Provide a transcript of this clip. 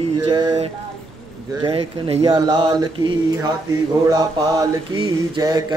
जय जय कन्हैया लाल की, हाथी घोड़ा पाल की जय।